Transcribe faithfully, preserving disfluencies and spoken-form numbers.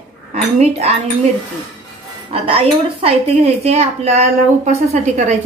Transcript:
आणि मीठ आणि मिरची. आता एवढं साहित्य घ्यायचे आपल्याला उपवासासाठी करायचे.